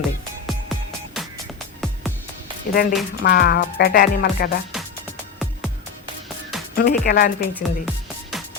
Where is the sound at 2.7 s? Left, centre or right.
Left.